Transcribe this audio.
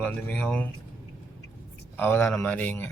வந்து மிகவும் அவதானமாக இருங்க.